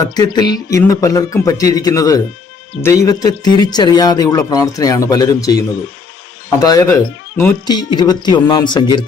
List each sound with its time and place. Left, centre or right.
0.0 s speech: centre
6.6 s speech: centre